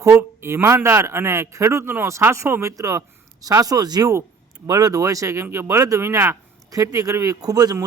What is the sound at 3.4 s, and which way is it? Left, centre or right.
Speech, right.